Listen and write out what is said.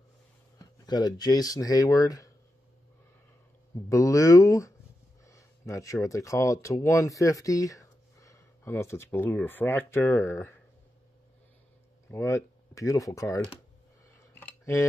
Got a Jason Heyward blue. Not sure what they call it, to 150. I don't know if it's blue refractor or what. Beautiful card.